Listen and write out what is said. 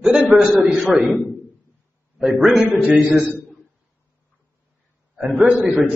Then in verse 33, they bring him to Jesus, and verse 33,